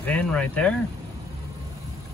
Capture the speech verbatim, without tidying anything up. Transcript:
V I N right there.